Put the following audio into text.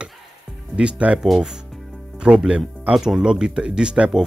this type of problem, how to unlock this type of